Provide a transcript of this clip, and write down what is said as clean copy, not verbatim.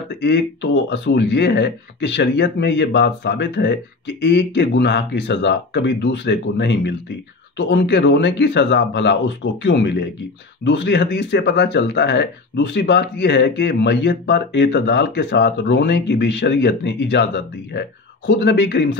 एक तो असूल ये है कि शरीयत में ये बात साबित है कि एक के गुनाह की सज़ा कभी दूसरे को नहीं मिलती, तो उनके रोने की सज़ा भला उसको क्यों मिलेगी। दूसरी हदीस से पता चलता है। दूसरी बात यह है कि मैयत पर एतदाल के साथ रोने की भी शरीयत ने इजाज़त दी है। खुद नबी करीम।